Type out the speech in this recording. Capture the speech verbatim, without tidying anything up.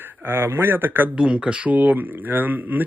Е, Моя така думка, що е, не.